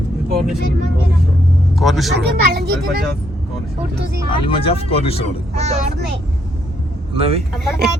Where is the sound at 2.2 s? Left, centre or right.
Right.